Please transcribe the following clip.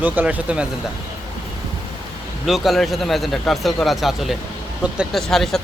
Blue কালারের সাথে magenta, blue কালারের সাথে ম্যাজেন্ডা, টার্সেল করা আছে আঁচলে। প্রত্যেকটা শাড়ির সাথে।